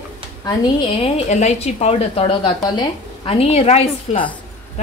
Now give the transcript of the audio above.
आनी हे एलायची पावडर थोडो घातले आनी रायस फ्लावर.